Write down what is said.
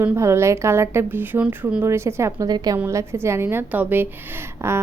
ভালো লাগে। কালারটা ভীষণ সুন্দর এসেছে, আপনাদের কেমন লাগছে জানি না, তবে।